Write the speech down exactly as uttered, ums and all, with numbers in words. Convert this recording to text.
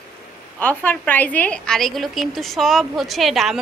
Offer প্রাইজে। আর এগুলো কিন্তু সব হচ্ছে ডায়মন্ড।